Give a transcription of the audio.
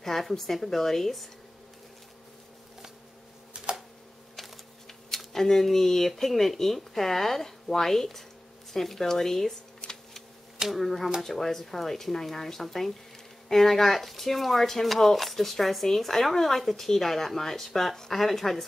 Pad from Stampabilities. And then the pigment ink pad, white, Stampabilities. I don't remember how much it was. It was probably like $2.99 or something. And I got two more Tim Holtz Distress Inks. I don't really like the tea dye that much, but I haven't tried this